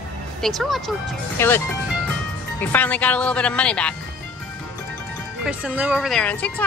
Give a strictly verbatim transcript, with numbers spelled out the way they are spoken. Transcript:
Thanks for watching. Hey, look, we finally got a little bit of money back. Chris and Lou over there on TikTok.